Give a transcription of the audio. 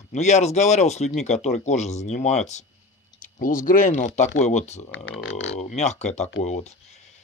Но я разговаривал с людьми, которые кожей занимаются. Loose grain вот такой вот, мягкое такое вот.